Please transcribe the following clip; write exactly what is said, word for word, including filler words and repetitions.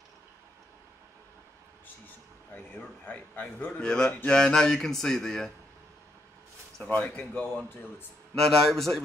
See, I heard, I, I heard it Yeah, look, yeah. Now you can see the. Uh, so right. I can go until it's. No, no, it was it.